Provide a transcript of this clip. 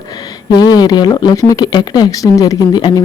ఏ ఏరియాలో లక్ష్మికి ఎక్కడ యాక్సిడెంట్ జరిగింది అని.